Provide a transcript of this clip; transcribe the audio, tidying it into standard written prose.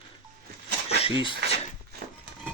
6.